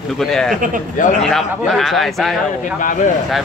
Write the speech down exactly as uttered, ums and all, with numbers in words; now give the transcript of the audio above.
ดูคุณแอร์ เดี๋ยว นี่ครับมาหาไอ้ไส้ครับผม เป็น barber ใช่